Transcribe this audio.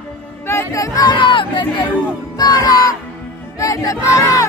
Me te para, me te ū, para! Me te para,